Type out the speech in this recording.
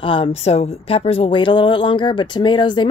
So peppers will wait a little bit longer, but tomatoes, they